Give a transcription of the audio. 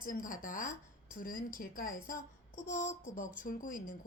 쯤 가다 둘은 길가에서 꾸벅꾸벅 졸고 있는.